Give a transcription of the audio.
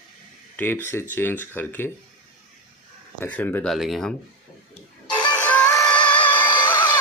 Tape से change करके FM पे डालेंगे हम।